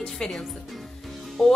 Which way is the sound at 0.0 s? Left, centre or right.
Centre.